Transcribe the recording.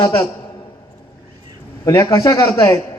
राहतात. पण या कशा करतायत?